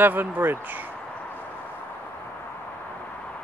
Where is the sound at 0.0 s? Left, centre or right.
Right.